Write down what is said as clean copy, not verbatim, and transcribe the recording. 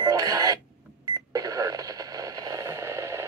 Megahertz.